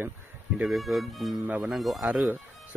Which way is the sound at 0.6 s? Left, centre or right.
Centre.